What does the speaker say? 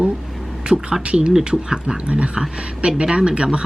ถูกทอดทิ้งหรือถูกหักหลังอะนะคะ เป็นไปได้เหมือนกันว่าเขา